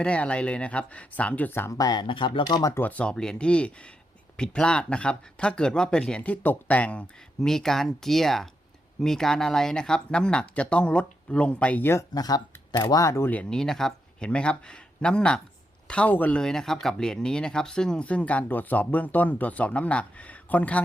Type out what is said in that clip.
ได้อะไรเลยนะครับ 3.38 นะครับ แล้วก็มาตรวจสอบเหรียญที่ ผิดพลาดนะครับ ถ้าเกิดว่าเป็นเหรียญที่ตกแต่ง มีการเจีย มีการอะไรนะครับ น้ำหนักจะต้องลดลงไปเยอะนะครับ แต่ว่าดูเหรียญนี้นะครับ เห็นไหมครับ น้ำหนักเท่ากันเลยนะครับกับเหรียญนี้นะครับ ซึ่งการตรวจสอบเบื้องต้น ตรวจสอบน้ำหนักค่อนข้าง